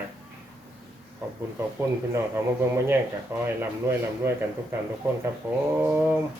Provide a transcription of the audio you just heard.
ขอบคุณขอบคุณพี่น้องเขามาเบิ่งมาแย่งก็ขอให้ร่ำรวยร่ำรวยกันทุกท่านทุกคนครับผม